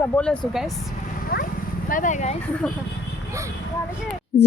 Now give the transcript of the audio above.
যাব লৈছোঁ guys. Bye bye guys.